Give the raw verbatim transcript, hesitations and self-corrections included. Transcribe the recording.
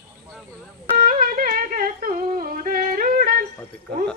தூதருடன். அது கரெக்டாக.